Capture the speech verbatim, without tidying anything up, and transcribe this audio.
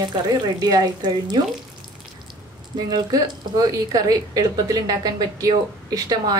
കറി ready ആയി കഴിഞ്ഞു. നിങ്ങൾക്ക് അപ്പോൾ ഈ കറി എളുപ്പത്തിൽ ഉണ്ടാക്കാൻ പറ്റിയോ, ഇഷ്ടമായോ?